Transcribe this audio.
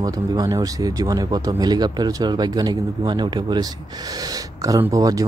প্রথম বিমানে উঠছি, জীবনে প্রথম হেলিকপ্টারে চড়ার ভাগ্য নেই, কিন্তু বিমানে উঠে পড়েছি, কারণ প্রবাস জীবন।